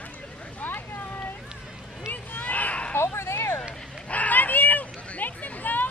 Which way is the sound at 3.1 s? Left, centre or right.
Left.